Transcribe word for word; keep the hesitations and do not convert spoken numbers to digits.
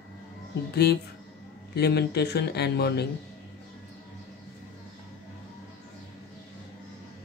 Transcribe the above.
Grief, lamentation and mourning.